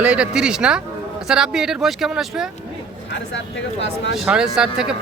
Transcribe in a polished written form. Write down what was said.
তাহলে এটা 30 না? আচ্ছা রাব্বি, এটার বয়স কেমন আসবে? 4.5 থেকে 5 মাস। 4.5 থেকে।